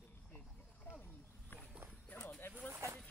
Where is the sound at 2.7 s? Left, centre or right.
Right.